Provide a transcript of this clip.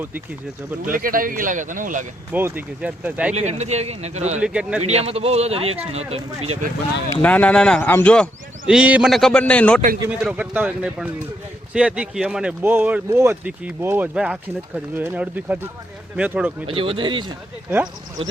તીખી છે, જબરદસ્ત. ડુપ્લિકેટ આવી ગઈ લાગે, તને શું લાગે? બહુ તીખી છે યાર. ડુપ્લિકેટ નથી આવી ગઈ? નકર ડુપ્લિકેટ નથી. વિડીયામાં તો બહુ બધા રિએક્શન હતો એનું, બીજા કોઈ બનાવે. ના ના ના ના, આમ જો, ઈ મને ખબર નહીં નોટંકી મિત્રો કરતા હોય કે નહીં, પણ છે તીખી. અમને બહુ બહુ જ તીખી, બહુ જ ભાઈ. આખી નથી ખાધી, જો એને અડધી ખાધી, મેં થોડોક મિત્રો. હજી વધારી છે. હે.